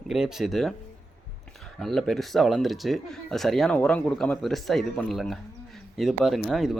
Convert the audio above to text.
Grapes இது நல்லா பெருசாக வளர்ந்துருச்சு. அது சரியான உரம் கொடுக்காம பெருசாக இது பண்ணலைங்க. இது பாருங்கள், இது.